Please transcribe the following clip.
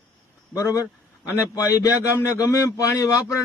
બરોબર? અને એ બે ગામને ગમે એમ પાણી વાપરે.